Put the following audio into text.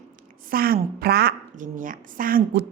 สร้างพระอย่างเงี้ยสร้างกุ